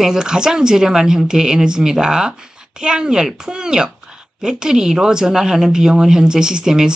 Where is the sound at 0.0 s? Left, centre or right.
Centre.